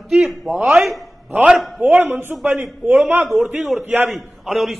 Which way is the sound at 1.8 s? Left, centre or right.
Right.